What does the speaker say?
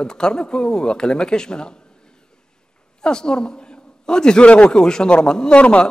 D-qqaren akk, waqila ma kac menha. As normal. Ɣadi tura wacu normal? Normal.